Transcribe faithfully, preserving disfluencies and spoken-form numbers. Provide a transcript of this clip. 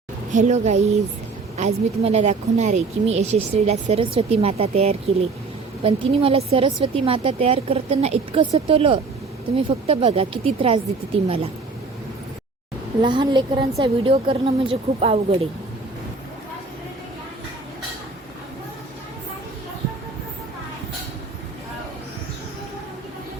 Hello guys, आज मी तुम्हाला दाखवणार आहे की मी यशस्वीला सरस्वती माता तयार केली, पण तिने मला सरस्वती माता तयार करताना इतकं सतवलं. तुम्ही फक्त बघा किती त्रास देते ती मला. लहान लेकरांचा व्हिडिओ करणं म्हणजे खूप अवघड आहे.